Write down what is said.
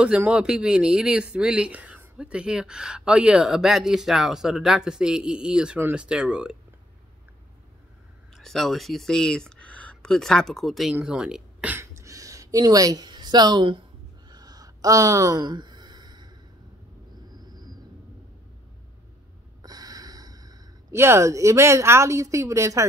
And more people in it. It is really, what the hell? Oh yeah, about this, y'all. So the doctor said it is from the steroid. So she says put topical things on it. Anyway, so yeah, imagine all these people that's hurt.